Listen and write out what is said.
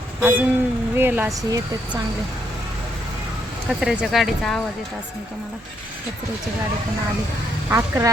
अजून वेल अशी येतात चांगले. कचऱ्याच्या गाडीचा आवाज येत असेल तुम्हाला. कचऱ्याची गाडी पण आली. 11.